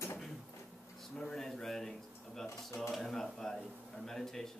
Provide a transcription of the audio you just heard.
Some of Rene's writings about the soul and about body are meditations.